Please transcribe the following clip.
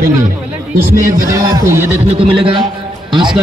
उसमें एक बदलाव आपको ये देखने को मिलेगा। आजकल।